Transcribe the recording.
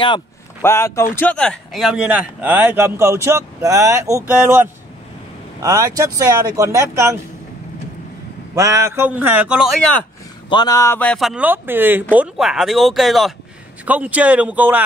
Em. Và cầu trước này, anh em nhìn này, đấy, gầm cầu trước, đấy, ok luôn. Đấy, chất xe thì còn nét căng và không hề có lỗi nhá. Còn về phần lốp thì 4 quả thì ok rồi, không chê được một câu nào.